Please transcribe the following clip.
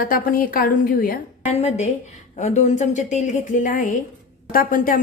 आता आपण हे काढून घेऊया. पॅनमध्ये 2 चमचे तेल घेतलेलं आहे. आता आपण त्या